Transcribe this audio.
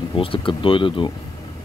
После като дойде до